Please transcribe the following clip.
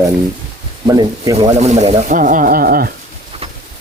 มันเสียหัวแล้วมันมาไหนเนาะ